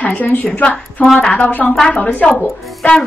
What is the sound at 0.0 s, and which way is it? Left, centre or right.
Speech, left.